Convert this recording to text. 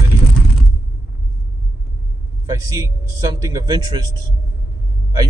Video. If I see something of interest, I